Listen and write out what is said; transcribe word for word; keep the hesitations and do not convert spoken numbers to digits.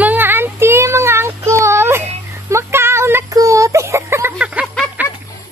Mga auntie, mga uncle, makaon na ko.